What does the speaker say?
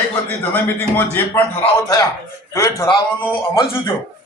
એક વખતની જનરલ મિટિંગમાં જે પણ ઠરાવો થયા તો એ ઠરાવોનો અમલ શું થયો?